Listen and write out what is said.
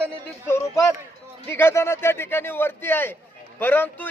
प्रातिनिधिक स्वरूपात तिघ जण त्या ठिकाणी वरती आहे, परंतु.